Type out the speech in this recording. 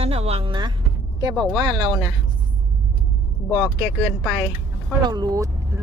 ระวังนะ แกบอกว่าเรานะ บอกแกเกินไป เพราะเรารู้